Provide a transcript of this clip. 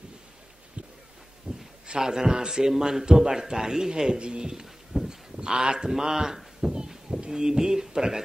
साधना से मन तो बढ़ता ही है जी, आत्मा की भी प्रगति।